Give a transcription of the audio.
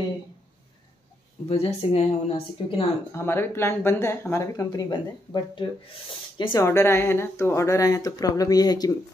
वजह से गए हैं वो नासिक, क्योंकि ना हमारा भी प्लांट बंद है, हमारा भी कंपनी बंद है, बट कैसे ऑर्डर आया है ना, तो ऑर्डर आए हैं तो प्रॉब्लम ये है कि।